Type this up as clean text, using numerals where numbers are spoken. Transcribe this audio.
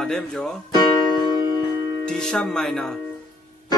Dai majaw, D sharp minor.